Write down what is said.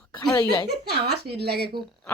খালাই গায়। আমার শীত লাগে খুব।